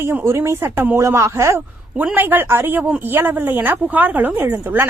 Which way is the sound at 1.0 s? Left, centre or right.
Right.